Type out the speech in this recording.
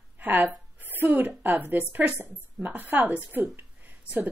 have food of this person's. Ma'achal is food. So the